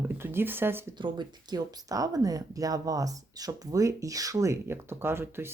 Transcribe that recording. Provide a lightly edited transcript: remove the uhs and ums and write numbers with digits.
І тоді Всесвіт робить такі обставини для вас, щоб ви йшли, як то кажуть, той.